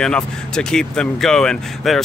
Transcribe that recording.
Enough to keep them going. They're